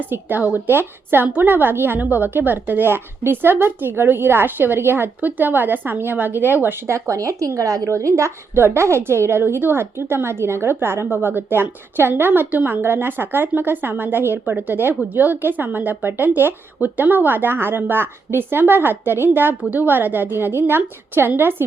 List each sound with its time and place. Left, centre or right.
0.0 s a woman's voice: right
7.1 s speech: right
7.9 s a woman's voice: right